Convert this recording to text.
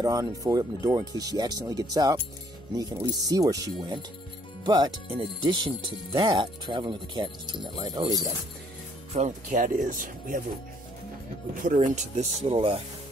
On before we open the door in case she accidentally gets out, and you can at least see where she went. But in addition to that, traveling with the cat, let's turn that light, I'll leave it on. Traveling with the cat is, we put her into this little